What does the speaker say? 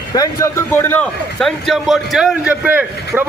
పెన్షన్తో కూడిన సంక్షేమ బోర్డు చేయాలని చెప్పి.